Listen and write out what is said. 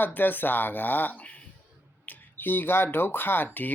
သစ္စာက ဤကဒုက္ခတည်း။